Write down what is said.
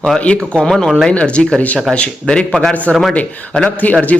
એક common online અરજી કરી શકાશે. દરેક પગાર સ્તર માટે અલગથી અરજી.